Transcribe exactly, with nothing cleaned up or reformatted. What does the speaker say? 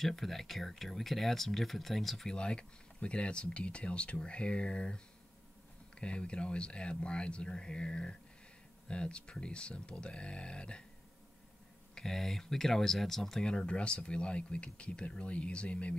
It for that character. We could add some different things if we like. We could add some details to her hair. Okay, we could always add lines in her hair. That's pretty simple to add. Okay, we could always add something on her dress if we like. We could keep it really easy, maybe.